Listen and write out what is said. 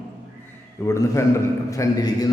ഇവിടുന്ന് ഫ്രണ്ടിലേക്ക്.